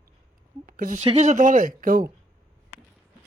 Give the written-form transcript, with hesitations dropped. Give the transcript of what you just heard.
কিছু শিখিয়েছে তোমারে কেউ?